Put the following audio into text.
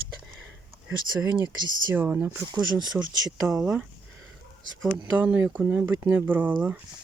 Герцогиня Крістіана. Про кожен сорт читала. Спонтанно яку-небудь не брала.